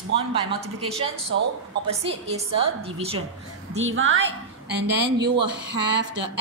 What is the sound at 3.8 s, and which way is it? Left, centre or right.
Speech, right.